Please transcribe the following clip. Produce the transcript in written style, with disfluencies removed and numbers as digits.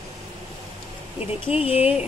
ये देखिए, ये